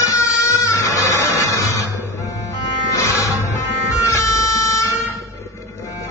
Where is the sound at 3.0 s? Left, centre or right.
Left.